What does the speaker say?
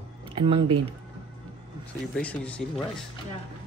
And mung bean. So you're basically just eating rice. Yeah.